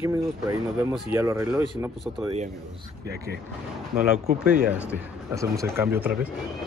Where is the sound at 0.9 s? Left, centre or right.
Centre.